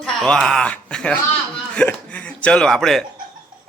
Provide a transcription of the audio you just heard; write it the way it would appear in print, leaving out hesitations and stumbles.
વાહ, ચલો આપણે.